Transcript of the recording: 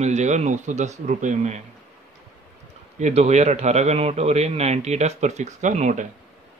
मिल जाएगा 910 रुपये में। ये 2018 का नोट है और ये 98F prefix का नोट है।